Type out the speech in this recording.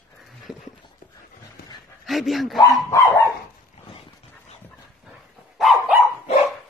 Hai, Bianca, hai!